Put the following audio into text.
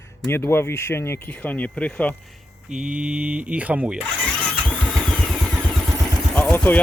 Nie dławi się, nie kicha, nie prycha i hamuje. A oto